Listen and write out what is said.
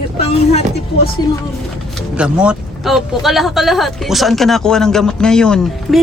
Panghati po kasi ng Gamot. Opo, kalaha-kalahati. O saan ka nakuha ng gamot ngayon?